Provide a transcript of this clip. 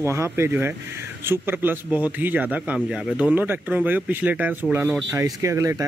वहाँ पे जो है सुपर प्लस बहुत ही ज़्यादा कामयाब है। दोनों ट्रैक्टरों में भाई पिछले टायर 16 9 28 के, अगले टायर।